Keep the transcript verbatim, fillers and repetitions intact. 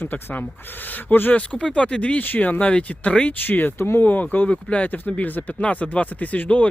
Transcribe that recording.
Так само. Отже, скупий платить двічі, а навіть і тричі. Тому, коли ви купляєте автомобіль за п'ятнадцять-двадцять тисяч доларів,